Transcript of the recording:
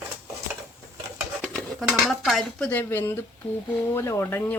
അപ്പം നമ്മളെ പരിപ്പ് ഇതേ വെന്ത് പൂ പോലെ ഉടഞ്ഞ്.